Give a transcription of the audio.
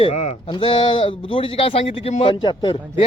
आणि जोडीची काय सांगितली किंमत? 75.